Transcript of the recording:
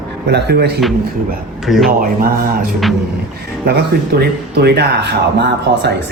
เวลาขึ้นเวทีมันคือแบบ พริ้ว ลอยมากชุดนี้ แล้วก็คือตัวนี้ตัวนี้ด่าขาวมากพอใส่